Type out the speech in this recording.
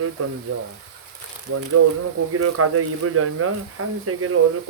던져. 먼저 오르는 고기를 가져 입을 열면 한 세겔을 얻을.